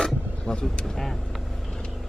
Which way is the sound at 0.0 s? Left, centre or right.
Centre.